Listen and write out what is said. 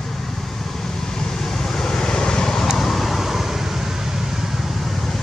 (no speech)